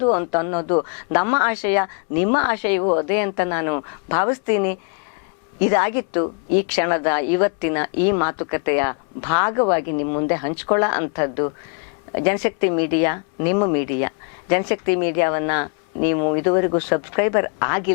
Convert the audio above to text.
ಅಂತ ಅನ್ನೋದು ನಮ್ಮ ಆಶಯ, ನಿಮ್ಮ ಆಶಯವೂ ಅದೇ ಅಂತ ನಾನು ಭಾವಿಸ್ತೀನಿ. ಇದಾಗಿತ್ತು ಈ ಕ್ಷಣದ ಇವತ್ತಿನ ಈ ಮಾತುಕತೆಯ ಭಾಗವಾಗಿ ನಿಮ್ಮ ಮುಂದೆ ಹಂಚ್ಕೊಳ್ಳೋ ಅಂಥದ್ದು. ಜನಶಕ್ತಿ ಮೀಡಿಯಾ ನಿಮ್ಮ ಮೀಡಿಯಾ. ಜನಶಕ್ತಿ ಮೀಡಿಯಾವನ್ನು ನೀವು ಇದುವರೆಗೂ ಸಬ್ಸ್ಕ್ರೈಬರ್ ಆಗಿಲ್ಲ.